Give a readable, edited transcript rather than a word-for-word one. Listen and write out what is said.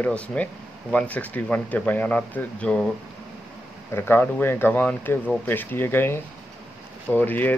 उसमें 161 के बयानात जो रिकॉर्ड हुए हैं गवाहान के वो पेश किए गए हैं। और ये।